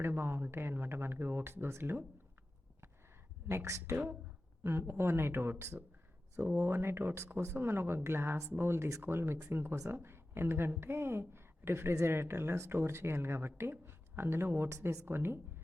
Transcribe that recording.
బాగుంటాయి అన్నమాట మనకి ఓట్స్ దోశలు. Next overnight oats. So overnight oats కోసం మనం ఒక గ్లాస్ బౌల్ తీసుకోవాలి మిక్సింగ్ కోసం, ఎందుకంటే రిఫ్రిజిరేటర్లో స్టోర్ చేయాలి కాబట్టి. అందులో ఓట్స్ వేసుకొని.